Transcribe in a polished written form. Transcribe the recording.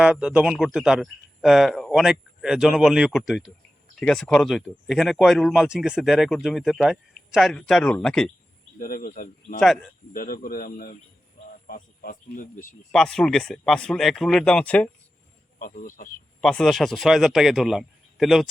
দমন করতে তার অনেক জনবল নিয়োগ করতে হইতো, ঠিক আছে, খরচ হইতো। এখানে কয় রোল মালচিং গেছে 1.5 একর জমিতে? প্রায় চার রোল নাকি? 1.5 একর। 4। 1.5 করে আপনার 5 রোলের বেশি। 5 রোল গেছে। 5 রোল, এক রোলের দাম হচ্ছে 5700। 5700, 6000 টাকায় ধরলাম, তাহলে হচ্ছে।